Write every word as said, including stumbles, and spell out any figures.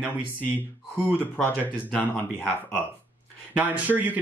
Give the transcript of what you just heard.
Then we see who the project is done on behalf of. Now, I'm sure you can